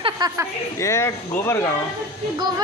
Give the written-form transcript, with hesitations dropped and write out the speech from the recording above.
ये गोबर गांव। गोबर।